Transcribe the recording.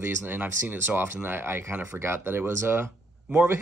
These, and I've seen it so often that I kind of forgot that it was more of a